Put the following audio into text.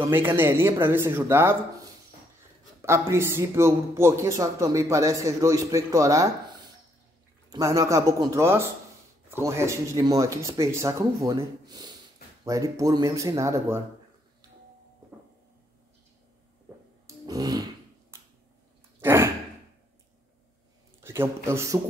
Tomei canelinha pra ver se ajudava. A princípio, um pouquinho só que tomei parece que ajudou a expectorar. Mas não acabou com o troço. Ficou um restinho de limão aqui, desperdiçar que eu não vou, né? Vai de puro mesmo, sem nada agora. Isso aqui é o suco.